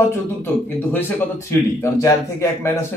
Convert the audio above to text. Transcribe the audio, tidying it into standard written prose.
চতুর্থ, কিন্তু হয়েছে কত? 3d, কারণ 4 থেকে 1 মাইনাস।